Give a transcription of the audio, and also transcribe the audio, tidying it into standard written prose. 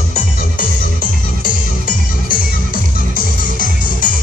(no speech)